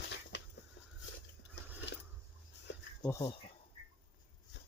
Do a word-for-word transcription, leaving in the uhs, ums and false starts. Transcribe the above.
ಓಹೋ.